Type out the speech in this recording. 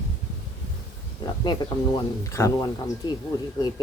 แล้วแม่ไปคำนวณ ครับ คำนวณคำที่ผู้ที่เคย